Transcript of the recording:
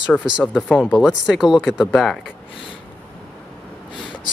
Surface of the phone, but let's take a look at the back.